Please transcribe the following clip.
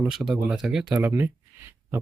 সাদা ঘোলা থাকে, তাহলে আপনি।